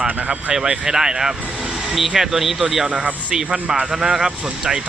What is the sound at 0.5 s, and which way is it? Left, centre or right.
Speech, centre.